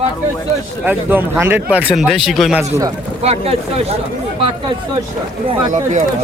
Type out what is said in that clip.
একদম 100% দেশি কই মাছগুলো।